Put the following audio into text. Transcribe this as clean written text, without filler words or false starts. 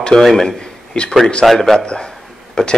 To him, and he's pretty excited about the potential.